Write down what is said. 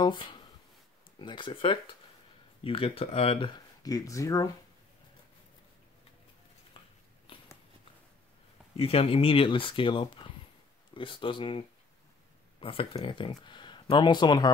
Next effect, you get to add gate 0. You can immediately scale up. This doesn't affect anything. Normal summon.